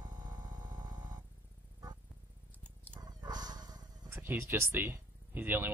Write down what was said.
Looks like he's the only